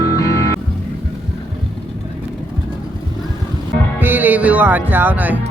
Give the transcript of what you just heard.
พี่รีวิวอาหารเช้าหน่อย